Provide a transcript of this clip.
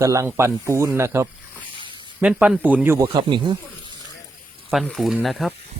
กำลังปั่นปูนนะครับ แม่นปั่นปูนอยู่บ่ครับนี่ฮึ ปั่นปูนนะครับ